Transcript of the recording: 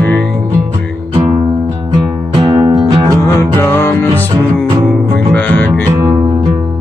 Changing, the darkness moving back in.